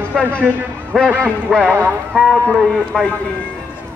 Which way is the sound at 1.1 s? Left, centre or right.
Centre.